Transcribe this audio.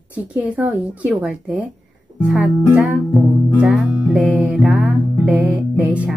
D키에서 E키로 갈 때 4자, 5자, 레, 라, 레, 레 샵.